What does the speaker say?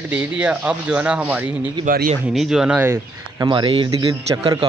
दे दिया। अब जो है ना हमारी हिनी की बारी है। हिनी जो है ना हमारे इर्द गिर्द चक्कर।